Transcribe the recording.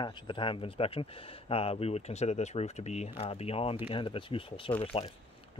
At the time of inspection, we would consider this roof to be beyond the end of its useful service life.